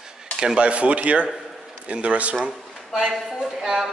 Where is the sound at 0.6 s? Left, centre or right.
Right.